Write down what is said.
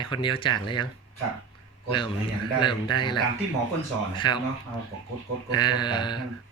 คนเดียวจ่างแล้วยัง ครับ เริ่ม กดอะหยังได้ เริ่มได้ละ ต๋ามตี้หมอเปิ้นสอนนะครับ เนาะ เฮาก็กด กด กด กดต๋ามนั้น